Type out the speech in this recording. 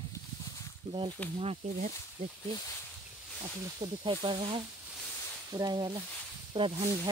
बैल को घुमा के इधर देखिए, आप लोग को दिखाई पड़ रहा है पूरा ये वाला पूरा धान।